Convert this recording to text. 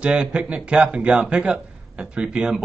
Day picnic cap and gown pickup. At 3 p.m.